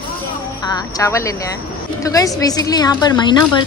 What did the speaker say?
हाँ, चावल लेने आए। तो गाइस बेसिकली यहाँ पर महीना भर।